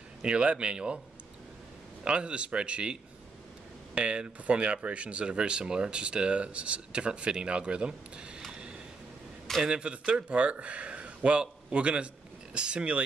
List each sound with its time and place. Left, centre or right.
0.2 s speech: right
2.0 s speech: right
8.5 s a sound: centre
9.7 s speech: right